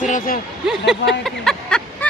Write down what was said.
डबा आहे ते.